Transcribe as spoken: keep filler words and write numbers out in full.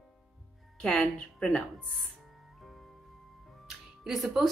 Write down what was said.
can pronounce. It is supposed